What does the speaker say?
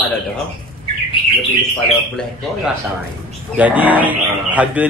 Kepala dah. Dia pilih kepala puluh ekor, dia hantar mai. Jadi harga.